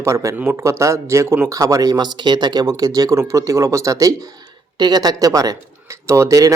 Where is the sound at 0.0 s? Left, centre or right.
Right.